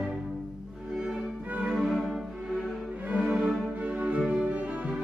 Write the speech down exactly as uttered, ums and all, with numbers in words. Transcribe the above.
(no speech)